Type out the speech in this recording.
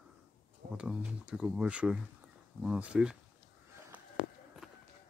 Вот он, такой большой монастырь.